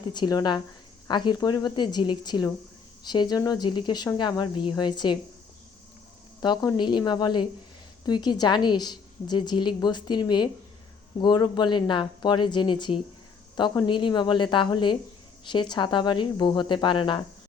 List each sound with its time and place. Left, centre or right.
0.1 s a woman's voice: centre
6.4 s a woman's voice: centre